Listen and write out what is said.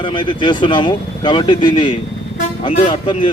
అయితే చేస్తున్నాము. కాబట్టి దీన్ని అందరూ అర్థం.